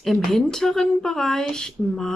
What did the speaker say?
Im hinteren Bereich